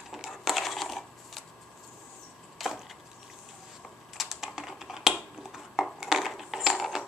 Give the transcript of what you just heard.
(no speech)